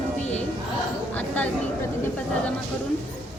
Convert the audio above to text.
उभी आहे. आत्ता मी प्रतिज्ञापत्र जमा करून.